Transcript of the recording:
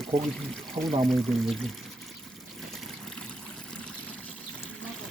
거기 하고 남아야 되는 거지.